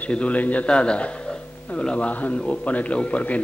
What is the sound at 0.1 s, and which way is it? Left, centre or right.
A man's voice, left.